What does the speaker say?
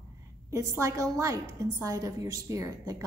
It's like a light inside of your spirit that